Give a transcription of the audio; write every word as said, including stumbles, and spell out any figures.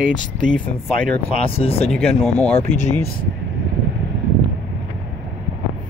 Mage, Thief, and Fighter classes that you get in normal R P Gs.